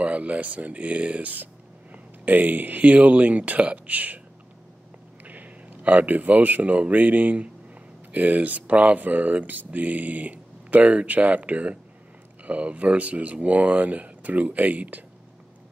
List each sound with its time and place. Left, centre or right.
0.0 s speech: right
5.2 s speech: right